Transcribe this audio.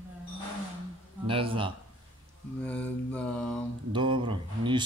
Ne zna. Ne znam. Dobro, ništa.